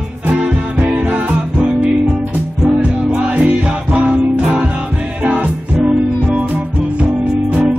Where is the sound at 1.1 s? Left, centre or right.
Right.